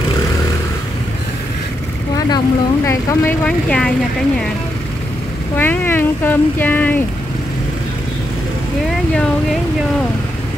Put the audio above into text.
Quá đông luôn. Đây có mấy quán chay nha cả nhà. Quán ăn cơm chay. Ghé vô, ghé vô.